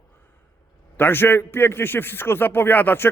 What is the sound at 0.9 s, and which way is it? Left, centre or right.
A man's voice, left.